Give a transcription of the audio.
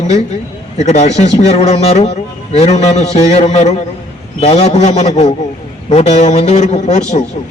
ఉంది. ఇక్కడ additional SP గారు కూడా ఉన్నారు, నేనున్నాను, సిఐ గారు ఉన్నారు. దాదాపుగా మనకు 150 మంది వరకు ఫోర్సు.